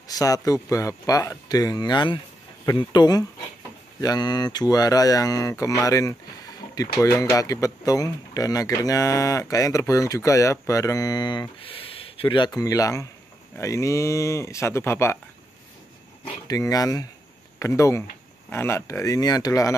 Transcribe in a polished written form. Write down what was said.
Satu bapak dengan Bentung yang juara yang kemarin diboyong kaki Petung dan akhirnya kayaknya terboyong juga ya bareng Surya Gemilang. Nah, ini satu bapak dengan Bentung. Anak ini adalah anak.